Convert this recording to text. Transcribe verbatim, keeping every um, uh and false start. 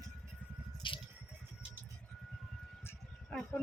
এখন।